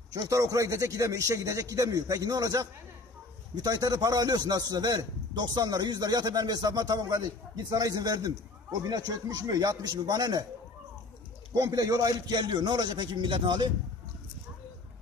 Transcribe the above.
Çocuklar okula gidecek gidemiyor, işe gidecek gidemiyor. Peki ne olacak? Müteahhitler de para alıyorsun nasılsa ver. 90 lira 100 lira yatır benim hesabıma, tamam kardeş. Git sana izin verdim. O bina çökmüş mü yatmış mı bana ne? Komple yol ayırıp geliyor. Ne olacak peki milletin hali?